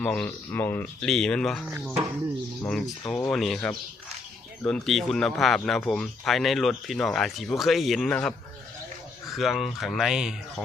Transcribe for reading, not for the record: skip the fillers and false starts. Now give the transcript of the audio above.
มองลี่แมันบ่ มองลี่ มองโอ้นี่ครับ ดนตรีคุณภาพนะครับผมภายในรถพี่น้องอาจสิบ่เคยเห็นนะครับ เครื่องข้างในของ